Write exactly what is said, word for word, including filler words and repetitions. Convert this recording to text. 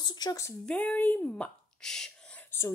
Trucks very much. So.